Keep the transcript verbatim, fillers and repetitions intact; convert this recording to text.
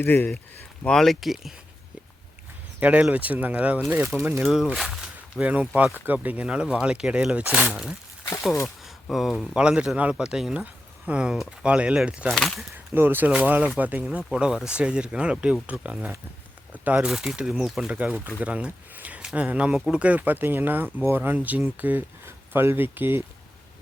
இது வாழைக்கு இடையில வச்சுருந்தாங்க. அதாவது வந்து எப்போவுமே நிழல் வேணும் பாக்குக்கு அப்படிங்கிறனால வாழைக்கு இடையில வச்சுருந்தாங்க. இப்போது வளர்ந்துட்டதுனால பார்த்தீங்கன்னா வாழையெல்லாம் எடுத்துட்டாங்க. இந்த ஒரு சில வாழை பார்த்தீங்கன்னா புட வர ஸ்டேஜ் இருக்கனால அப்படியே விட்ருக்காங்க. தார் வெட்டிட்டு ரிமூவ் பண்ணுறதுக்காக விட்ருக்குறாங்க. நம்ம கொடுக்கறது பார்த்தீங்கன்னா போரான், ஜிங்க்கு, ஃபல்விக்கு.